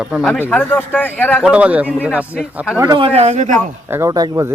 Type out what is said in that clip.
আমি 10:30 এর আগে কটা বাজে এখন? 3 দিন আসছি। কটা বাজে আগে দেখো। 11টা 1 বাজে।